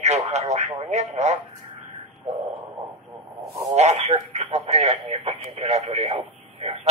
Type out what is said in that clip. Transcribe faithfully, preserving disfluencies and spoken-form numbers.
Ничего хорошего нет, но у вас все-таки поприятнее по температуре.